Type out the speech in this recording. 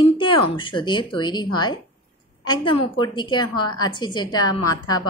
তিনটে অংশ দিয়ে তৈরি হয়। একদম উপর দিকে আছে যেটা মাথা।